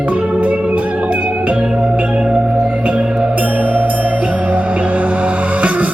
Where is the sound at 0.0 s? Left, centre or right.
Right.